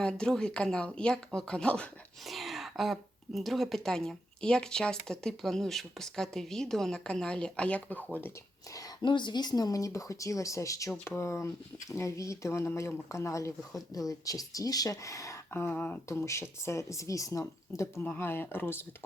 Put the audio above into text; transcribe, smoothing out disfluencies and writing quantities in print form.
Другий канал. Як о, канал? Друге питання. Як часто ти плануєш випускати відео на каналі, а як виходить? Ну, звісно, мені би хотілося, щоб відео на моєму каналі виходили частіше, тому що це, звісно, допомагає розвитку.